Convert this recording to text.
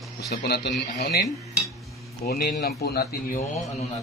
Tapos na po natin ahonin. Kunin lang po natin yung ano natin.